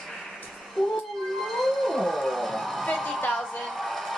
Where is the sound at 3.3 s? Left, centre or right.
Centre.